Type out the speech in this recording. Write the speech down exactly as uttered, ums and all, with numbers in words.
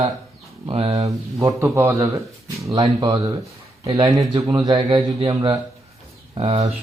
আহ, গর্ত পাওয়া যাবে, লাইন পাওয়া যাবে। এই লাইনের যে কোনো জায়গায় যদি আমরা আহ,